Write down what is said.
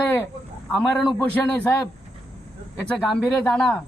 आमरण उपोषण आहे साहेब, याचं गांभीर्य जाणा.